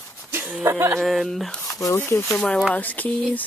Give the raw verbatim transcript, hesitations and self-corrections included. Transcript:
And we're looking for my lost keys.